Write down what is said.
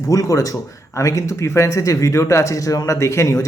ভুল করেছো। আমি কিন্তু প্রিফারেন্সের যে ভিডিওটা আছে সেটা তোমরা দেখে নিও।